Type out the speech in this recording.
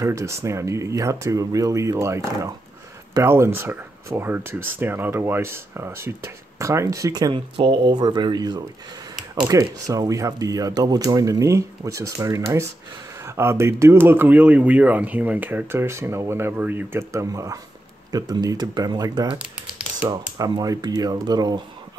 Her to stand. You have to really, like, you know, balance her for her to stand. Otherwise, she can fall over very easily. Okay, so we have the double jointed knee, which is very nice. They do look really weird on human characters, you know, whenever you get them, get the knee to bend like that. So that might be a little